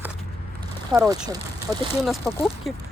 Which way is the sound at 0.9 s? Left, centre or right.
Centre.